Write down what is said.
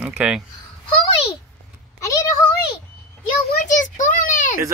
Okay. Holy! I need a holy! Your wood is burning! Is